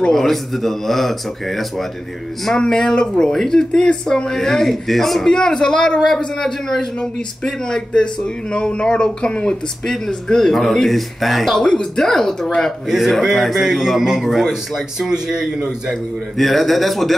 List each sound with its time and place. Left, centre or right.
0.1 s speech: centre
2.4 s speech: centre
5.3 s speech: centre
11.6 s speech: centre
12.9 s speech: centre
15.9 s speech: centre